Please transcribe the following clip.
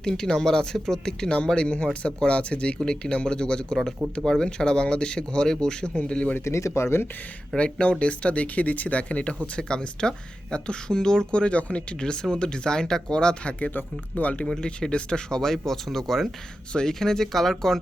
তিনটি নাম্বার আছে, প্রত্যেকটি নাম্বার ইমো হোয়াটসঅ্যাপ করা আছে, যে কোনো একটি নাম্বারে যোগাযোগ করে অর্ডার করতে পারবেন। সারা বাংলাদেশে ঘরে বসে হোম ডেলিভারিতে নিতে পারবেন। রাইট now ড্রেসটা দেখিয়ে দিচ্ছি, দেখেন এটা হচ্ছে কামিজটা। এত সুন্দর করে যখন একটি ড্রেসের মধ্যে ডিজাইনটা করা থাকে তখন কিন্তু আলটিমেটলি সেই ড্রেসটা সবাই পছন্দ করেন। সো এখানে যে কালার